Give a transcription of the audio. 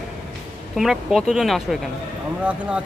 তোমরা কতজন আসো এখানে? আমরা এখানে।